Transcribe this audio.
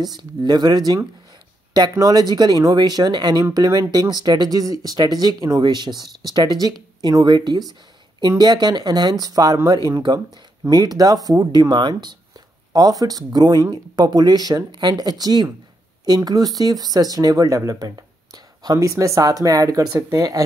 Leveraging technological innovation and implementing strategic innovatives, India can enhance farmer income, meet the food demands of its growing population and achieve inclusive sustainable development. हम इसमें साथ में add कर सकते हैं।